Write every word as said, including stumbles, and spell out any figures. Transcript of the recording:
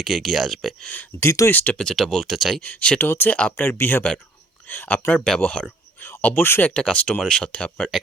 এগিয়ে আসবে। দ্বিতীয় স্টেপে যেটা বলতে চাই সেটা হচ্ছে আপনার বিহেভিয়ার, আপনার ব্যবহার। অবশ্যই একটা কাস্টমারের সাথে আপনার।